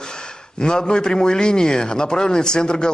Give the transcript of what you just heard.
На одной прямой линии направленный центр.